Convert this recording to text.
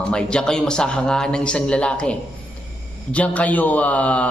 May diyan kayo masahangaan ng isang lalaki. Diyan kayo.